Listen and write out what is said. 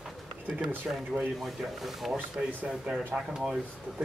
I think in a strange way you might get a bit more space out there attacking wise.